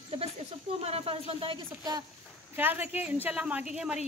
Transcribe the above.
तो बस सबको हमारा फ़र्ज़ बनता है कि सबका ख्याल रखें। इंशाल्लाह हम आगे हमारी।